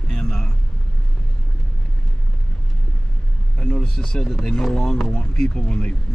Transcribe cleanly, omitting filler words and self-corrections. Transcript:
And I noticed it said that they no longer want people when they